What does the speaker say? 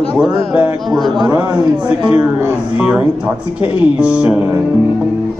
Word backward run secures your intoxication.